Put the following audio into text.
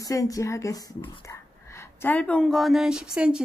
10cm 하겠습니다. 짧은 거는 10cm.